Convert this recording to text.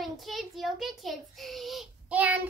Kids Yoga Kids, and.